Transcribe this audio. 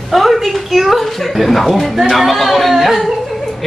Oh, thank you. Yan ako, minamata ko rin yan.